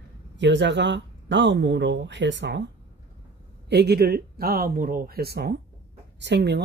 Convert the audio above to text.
여자가 낳음으로 해서, 아기를 낳음으로 해서 생명을.